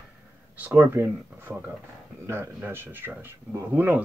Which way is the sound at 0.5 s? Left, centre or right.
Right.